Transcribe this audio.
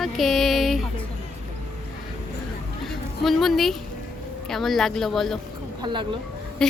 ওকে মুনমুনদি, কেমন লাগলো বলো? খুব ভালো লাগলো।